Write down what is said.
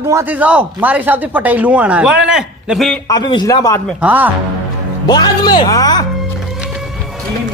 वहां थी जाओ, मारे हिसाब से पटाई लूं आना है। वाह, नहीं, नहीं, फिर आप ही मिलना बाद में। हाँ। बाद में? हाँ।